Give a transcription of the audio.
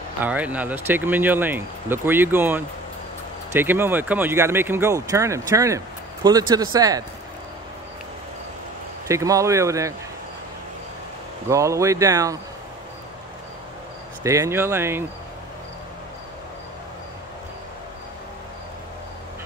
All right, now let's take him in your lane. Look where you're going. Take him over. Come on, you got to make him go. Turn him, turn him. Pull it to the side. Take him all the way over there. Go all the way down. Stay in your lane.